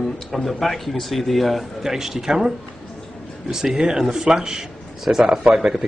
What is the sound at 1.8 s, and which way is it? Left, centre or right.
Speech, centre.